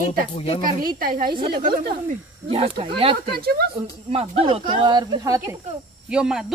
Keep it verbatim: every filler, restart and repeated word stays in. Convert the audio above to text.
Que Carlita, y ahí se le gusta. Ya cállate. Más duro te voy a dar, fíjate. Yo más duro.